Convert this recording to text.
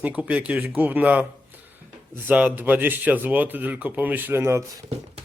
Nie kupię jakiegoś gówna za 20 zł, tylko pomyślę nad.